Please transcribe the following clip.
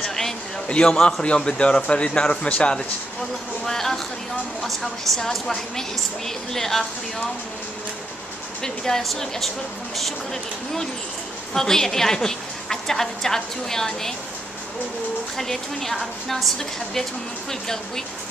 اليوم آخر يوم بالدوره، فنريد نعرف مشاعرك. والله هو آخر يوم وأصعب إحساس واحد ما يحس به الا آخر يوم. بالبداية صدق أشكركم الشكر مو الفظيع يعني على التعب اللي تعبتوه ويانا وخليتوني اعرف ناس صدق حبيتهم من كل قلبي.